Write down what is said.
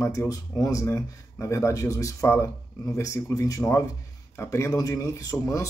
Mateus 11, né? Na verdade, Jesus fala no versículo 29, aprendam de mim que sou manso.